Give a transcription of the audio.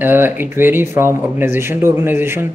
It vary from organization to organization.